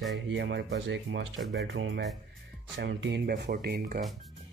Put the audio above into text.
ये हमारे पास एक मास्टर बेडरूम है 17 बाय 14 का।